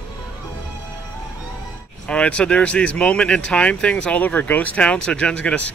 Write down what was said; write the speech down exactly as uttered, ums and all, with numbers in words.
All right, so there's these moment in time things all over Ghost Town. So Jen's gonna